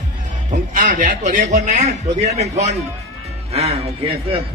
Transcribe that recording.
ของเดี๋ยวตัวเดียวคนนะ ตัวทีละหนึ่งคน โอเคเสื้อ